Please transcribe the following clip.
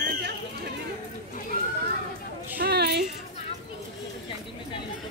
Hi.